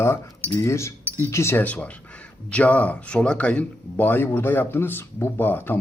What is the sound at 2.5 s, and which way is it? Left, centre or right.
Speech, left.